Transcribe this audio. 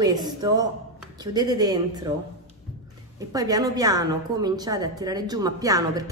Questo chiudete dentro e poi piano piano cominciate a tirare giù, ma piano, perché